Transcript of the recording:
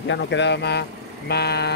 Ya no quedaba más.